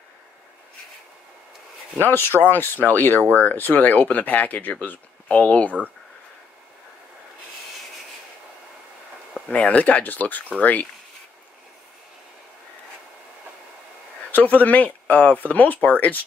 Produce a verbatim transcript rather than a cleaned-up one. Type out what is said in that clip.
Not a strong smell either, where as soon as I opened the package it was all over. But man, this guy just looks great. So for the main, uh, for the most part, it's